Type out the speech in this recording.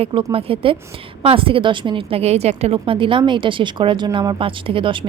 এক লোকমা খেতে 5 থেকে 10 মিনিট লাগে। এই যে একটা লোকমা দিলাম, এইটা শেষ করার জন্য আমার 5 থেকে 10 মিনিট।